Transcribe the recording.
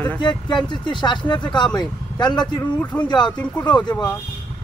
ते त्यांचं ते शासनाचं काम आहे, त्यांना तिथून उठून द्यावं. तुम्ही कुठं होते बा?